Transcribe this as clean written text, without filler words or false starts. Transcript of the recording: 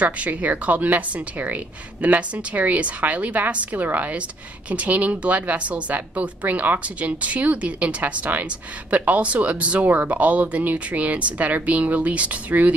Structure here called mesentery. The mesentery is highly vascularized, containing blood vessels that both bring oxygen to the intestines, but also absorb all of the nutrients that are being released through the